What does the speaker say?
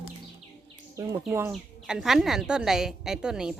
เบิ่งบักม่วง อันพันธุ์อันต้นใดไอ้ต้นนี้